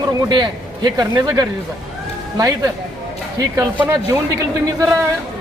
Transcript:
रंगोटी आहे हे करण्याचं गरजेचं आहे. नाहीतर ही कल्पना देऊन देखील तुम्ही जर.